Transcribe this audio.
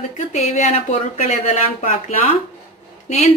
அதுக்கு தேவையான பொருட்கள் எதெல்லாம் பார்க்கலாம்.